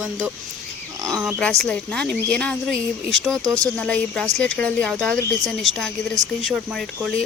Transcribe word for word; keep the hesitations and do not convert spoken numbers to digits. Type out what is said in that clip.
ಒಂದು ಬ್ರಾಸ್ಲೆಟ್ನ. ನಿಮ್ಗೇನಾದರೂ ಈ ಇಷ್ಟೋ ತೋರಿಸಿದ್ನಲ್ಲ, ಈ ಬ್ರಾಸ್ಲೆಟ್ಗಳಲ್ಲಿ ಯಾವುದಾದ್ರೂ ಡಿಸೈನ್ ಇಷ್ಟ ಆಗಿದ್ರೆ ಸ್ಕ್ರೀನ್ಶಾಟ್ ಮಾಡಿ ಇಟ್ಕೊಳ್ಳಿ.